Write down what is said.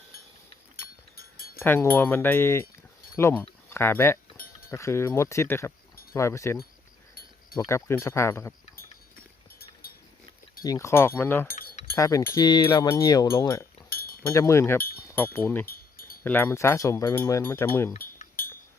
ถ้างัวมันได้ ล่มขาแบะก็คือหมดสิทธิ์เลยครับ 100% บ่กลับคืนสภาพแล้วครับ ยิ่งคอกมันเนาะถ้าเป็นขี้แล้วมันเหี่ยวลงอ่ะ มันจะมื่นครับคอกปูนนี่ เวลามันสะสมไปมันเมินมันจะมื่น